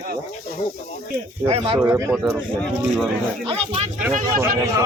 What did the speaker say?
171 રૂપિયા કીડી વાળું છે, 171.